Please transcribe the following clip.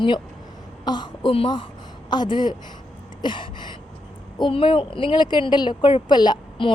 ആ ഉമ്മ, അത് ഉമ്മയും നിങ്ങളൊക്കെ ഉണ്ടല്ലോ, കുഴപ്പമില്ല.